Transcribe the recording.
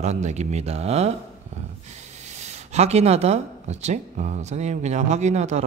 얘기입니다. 확인하다, 맞지? 선생님 그냥 확인하다.